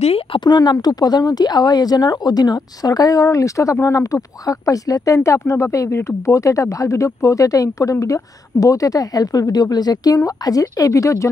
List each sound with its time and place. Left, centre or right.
0.6 s speech: left